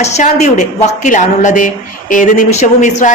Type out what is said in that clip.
അശാന്തിയുടെ വക്കിലാണുള്ളത്. ഏത് നിമിഷവും ഇസ്രായേൽ.